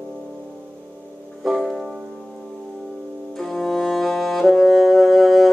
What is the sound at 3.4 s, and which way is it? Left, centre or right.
Music, centre.